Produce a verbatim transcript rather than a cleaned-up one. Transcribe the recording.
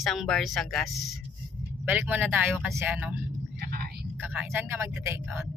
Isang bar sa gas. Balik muna tayo kasi ano, Kakain. Kakain. Saan ka magte-take out?